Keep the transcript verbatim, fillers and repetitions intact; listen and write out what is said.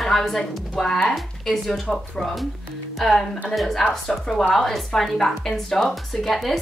And I was like, where is your top from? Um, and then it was out of stock for a while and it's finally back in stock. So get this.